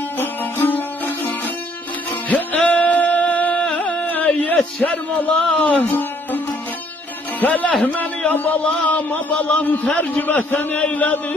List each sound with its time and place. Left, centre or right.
0.2 s music: left
7.3 s a man's voice: centre